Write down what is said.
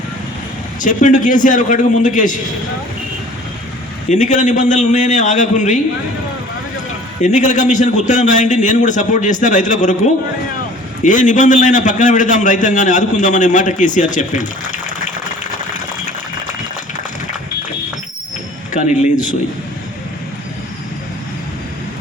చెప్పిండు కేసీఆర్ ఒక అడుగు ముందుకేసి, ఎన్నికల నిబంధనలు ఉన్నాయనే ఆగకుండ్రి, ఎన్నికల కమిషన్కు ఉత్తరం రాయండి, నేను కూడా సపోర్ట్ చేస్తా రైతుల కొరకు, ఏ నిబంధనలైనా పక్కన పెడదాం, రైతాంగాన్ని ఆదుకుందామనే మాట కేసీఆర్ చెప్పిండు. కానీ లేదు సోయి.